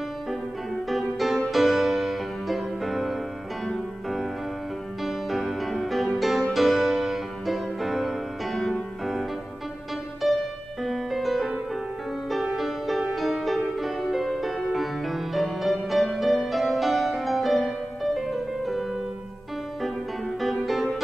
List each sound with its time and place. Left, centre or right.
0.8 s music: centre
5.0 s music: centre
10.2 s music: centre
12.5 s music: centre
20.3 s music: centre